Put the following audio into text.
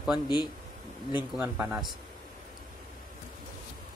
Di lingkungan panas.